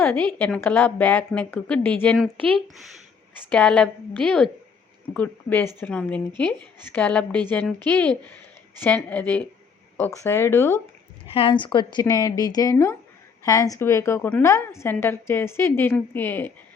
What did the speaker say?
అది వెనకాల బ్యాక్ నెక్కి డిజైన్కి స్కాలప్ది వేస్తున్నాం. దీనికి స్కాలప్ డిజైన్కి అది ఒక సైడు హ్యాండ్స్కి వచ్చిన డిజైను హ్యాండ్స్కి వేయకోకుండా సెంటర్ చేసి దీనికి.